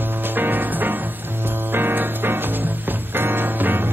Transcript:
(no speech)